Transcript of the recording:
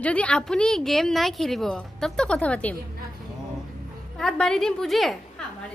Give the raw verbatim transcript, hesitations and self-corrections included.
যদি আপুনি গেম নাই খেলিব, তব তো কথা পাতিম। ভাত বাঢ়ি দিম পুজে।